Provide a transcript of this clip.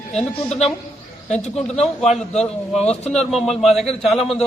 ఎన్నుకుంటున్నాం, పెంచుకుంటున్నాం. వాళ్ళు వస్తున్నారు మమ్మల్ని, మా దగ్గర చాలా మంది.